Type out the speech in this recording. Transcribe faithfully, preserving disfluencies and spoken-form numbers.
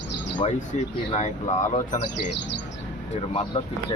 YCP నాయకుల ఆలోచనకి మీరు మద్దతు ఇచ్చే.